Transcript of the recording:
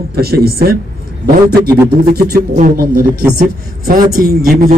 Paşa ise balta gibi buradaki tüm ormanları kesip Fatih'in gemileri